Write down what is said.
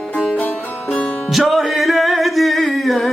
Cahile diye.